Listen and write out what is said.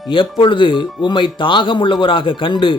எப்பொழுது உம்மை தாகமுள்ளவராக கண்டு